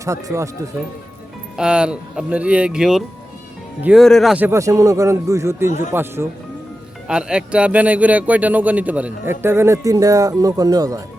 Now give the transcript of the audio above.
700 800। আর আপনার ইয়ে ঘিওর? ঘিওরের আশেপাশে মনে করেন 200 300 500। আর একটা ব্যানে করে কয়টা নৌকা নিতে পারেন? একটা ভ্যানে 3টা নৌকা নেওয়া যায়।